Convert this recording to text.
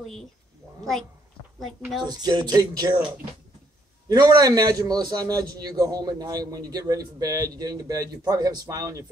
Wow. Like milk. Just get it taken care of. You know what I imagine, Melissa? I imagine you go home at night, and when you get ready for bed, you get into bed, you probably have a smile on your